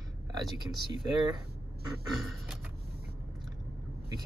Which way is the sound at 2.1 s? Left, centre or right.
Centre.